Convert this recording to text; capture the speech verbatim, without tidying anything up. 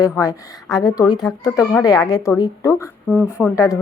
হয়। আগে তরি থাকতো তো ঘরে, আগে তরি একটু ফোনটা ধরে।